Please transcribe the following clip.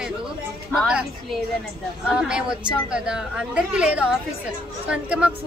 మేము వచ్చాం కదా, అందరికీ లేదు ఆఫీస్, సో అందుకే మాకు.